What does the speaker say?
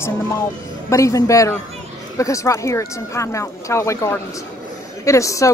In the mall, but even better because right here it's in Pine Mountain, Callaway Gardens. It is so